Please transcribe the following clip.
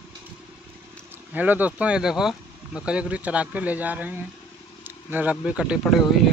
Hello दोस्तों, ये देखो बकरी बकरी चरा के ले जा रहे हैं। इधर रब्बी कटी पड़ी हुई है।